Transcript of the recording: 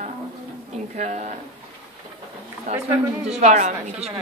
Ինքը ստացվում դժվար է մի քիչ։